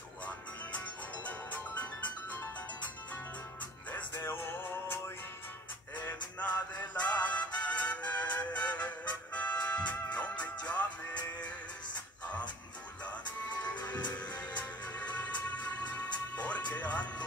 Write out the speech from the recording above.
Tu amigo. Desde hoy en adelante, no me llames ambulante, porque ando.